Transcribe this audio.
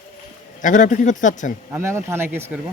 এখন আপনি কি করতে চাচ্ছেন? আমি এখন থানায় কেস করবো।